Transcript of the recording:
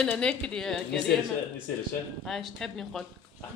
أنا ناكل يا كريم. ما يصيرش. عايش تحبني نقول لك.